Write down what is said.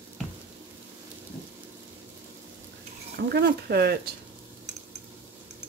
I'm going to put